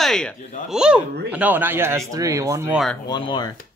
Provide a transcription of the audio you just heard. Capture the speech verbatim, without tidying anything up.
You're done? Ooh! Three. No, not yet. S three. One more. One more.